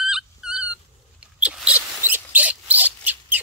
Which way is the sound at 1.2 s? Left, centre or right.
Centre.